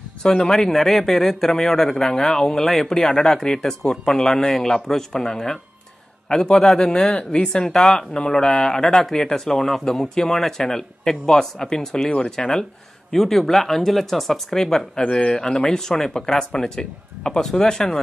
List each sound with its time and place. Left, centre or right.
0.2 s a man's voice: centre
15.0 s a man's voice: left
15.3 s a man's voice: centre